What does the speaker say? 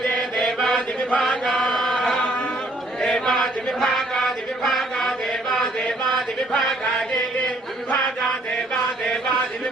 దేవాది విభాగా దేవాది విభాగాది విభాగా దేవా దేవాది విభాగా ఏ విభాగా దేవా దేవాది.